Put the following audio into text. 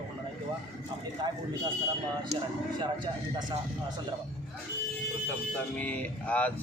होणार आहे किंवा आपली काय भूमिका असणार आहे शहराच्या विकासा संदर्भात? प्रथमतः मी आज.